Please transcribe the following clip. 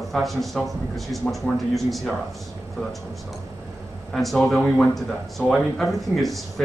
Fashion stuff because she's much more into using CRFs for that sort of stuff. And so then we went to that. So I mean, everything is